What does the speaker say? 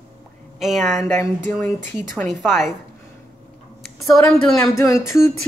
And I'm doing T25. So what I'm doing, I'm doing two